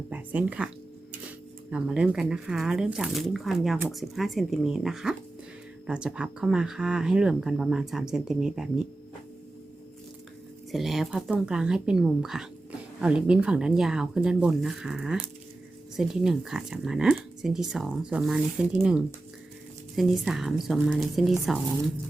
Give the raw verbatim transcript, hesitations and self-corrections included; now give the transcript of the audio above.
แปดเส้นค่ะ เรามาเริ่มกันนะคะ เริ่มจากริบบิ้นความยาว หกสิบห้าเซนติเมตรนะคะ เราจะพับเข้ามาค่ะ ให้เหลื่อมกันประมาณสามเซนติเมตรแบบนี้ เสร็จแล้วพับตรงกลางให้เป็นมุมค่ะ เอาริบบิ้นฝั่งด้านยาวขึ้นด้านบนนะคะ เส้นที่หนึ่งค่ะจับมานะ เส้นที่สองสวมมาในเส้นที่หนึ่ง เส้นที่สามสวมมาในเส้นที่สอง